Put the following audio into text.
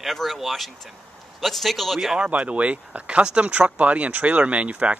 Everett, Washington. Let's take a look at it. We are, by the way, a custom truck body and trailer manufacturer.